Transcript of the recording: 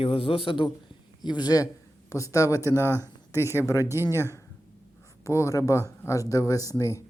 Його з осаду і вже поставити на тихе бродіння в погреба аж до весни.